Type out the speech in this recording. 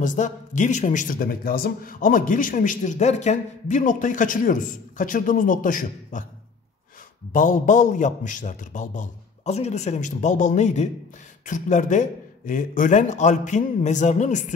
Gelişmemiştir demek lazım. Ama gelişmemiştir derken bir noktayı kaçırıyoruz. Kaçırdığımız nokta şu. Bak. Balbal yapmışlardır. Balbal. Az önce de söylemiştim. Balbal neydi? Türklerde ölen Alp'in mezarının üstüne